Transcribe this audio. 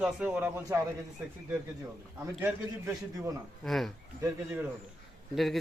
আছে, ওরা বলছে 2.5 কেজি সেক্সি, 1.5 কেজি হবে। আমি 1.5 কেজি বেশি দিব না। হ্যাঁ, 1.5 কেজি করে হবে। 1.5।